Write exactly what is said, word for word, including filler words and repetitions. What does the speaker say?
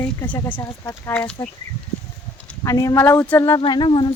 कशा कशा असतात, काय असतात आणि मला उचलणार नाही ना म्हणून.